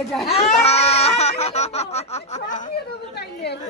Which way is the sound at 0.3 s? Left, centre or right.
Left.